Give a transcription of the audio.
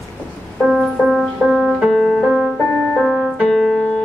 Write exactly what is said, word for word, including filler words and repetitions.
(no speech)